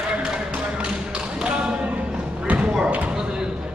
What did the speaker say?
3-4.